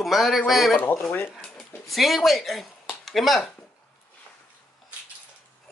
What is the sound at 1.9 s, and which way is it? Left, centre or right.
Speech, centre.